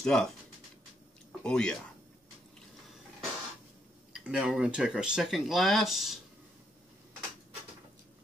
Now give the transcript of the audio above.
Stuff. Oh yeah. Now we're going to take our second glass.